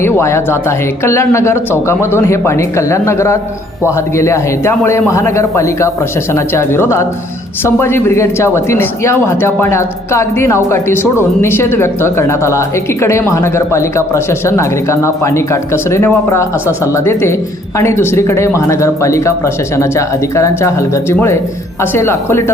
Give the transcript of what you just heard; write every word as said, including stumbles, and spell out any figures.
वाया जात आहे. कल्याण नगर चौकामधून हे पाणी कल्याण नगरात वाहत गेले आहे. त्यामुळे महानगरपालिका प्रशासनाच्या विरोधात संभाजी ब्रिगेडच्या वतीने या वाहत्या पाण्यात कागदी नावकाठी सोडून निषेध व्यक्त करण्यात आला. एकीकडे महानगरपालिका प्रशासन नागरिकांना पाणी काटकसरीने वापरा असा सल्ला देते आणि दुसरीकडे महानगरपालिका प्रशासनाच्या अधिकाऱ्यांच्या हलगर्जीमुळे असे लाखो लिटर.